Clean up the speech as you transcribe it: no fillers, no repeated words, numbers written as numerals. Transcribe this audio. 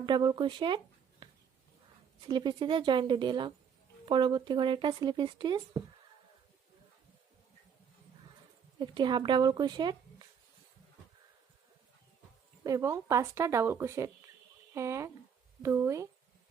Double crochet, slip স্টিচে join দিয়ে দিলাম। পরবর্তী ঘরে একটা স্লিপ স্টিচ, একটি half double crochet এবং 5টা ডাবল ক্রোশেট। 1, 2।